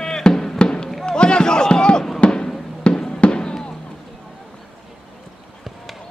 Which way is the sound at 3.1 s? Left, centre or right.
Left.